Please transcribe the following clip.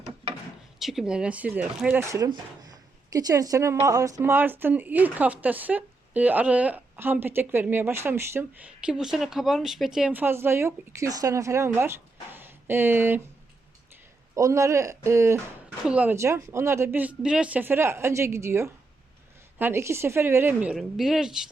Çekimlerini sizlere paylaşırım. Geçen sene Mart'ın ilk haftası arı ham petek vermeye başlamıştım. Ki bu sene kabarmış peteğim fazla yok. 200 tane falan var. Onları kullanacağım. Onlar da birer sefere anca gidiyor. Yani iki sefer veremiyorum. Birer.